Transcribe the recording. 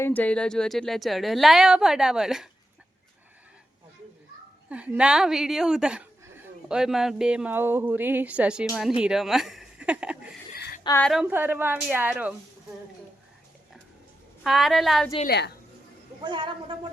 જઈલો જુઓ છે એટલે ચડે. લાયો ફટાફટ. ના, વિડીયો ઉતાર. ઓય, માર બે માવો હુરી શશીમાં ને હીરોમાં. આરામ ફરવા આવી, આરામ. હારે લાવજે લ્યા.